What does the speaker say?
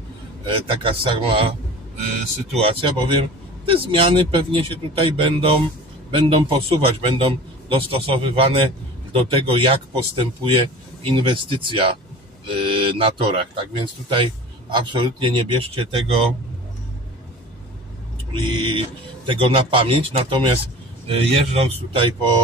taka sama sytuacja, bowiem te zmiany pewnie się tutaj będą posuwać, będą dostosowywane do tego, jak postępuje inwestycja na torach. Tak więc tutaj absolutnie nie bierzcie tego na pamięć. Natomiast jeżdżąc tutaj po